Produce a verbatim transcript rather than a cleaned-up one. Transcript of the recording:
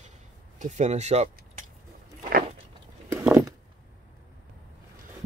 To finish up.